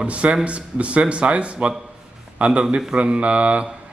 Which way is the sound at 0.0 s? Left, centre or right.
Right.